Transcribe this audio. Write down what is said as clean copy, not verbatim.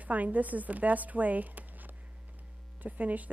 Find this is the best way to finish.